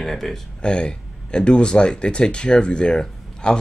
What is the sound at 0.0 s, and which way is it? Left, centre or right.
Speech, centre.